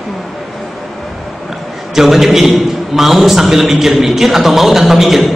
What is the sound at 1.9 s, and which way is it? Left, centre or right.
A woman's voice, centre.